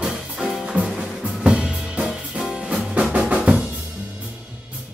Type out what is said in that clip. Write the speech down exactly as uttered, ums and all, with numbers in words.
(no speech)